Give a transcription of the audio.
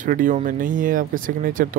Video में नहीं है आपके सिग्नेचर, तो।